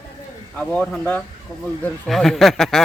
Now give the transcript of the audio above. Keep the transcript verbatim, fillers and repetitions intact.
আবহাওয়া ঠান্ডা, কম্বল ধরে শোয়া যাবে।